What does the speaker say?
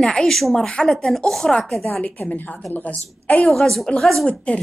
نعيش مرحلة أخرى كذلك من هذا الغزو. أي غزو؟ الغزو الترفيهي.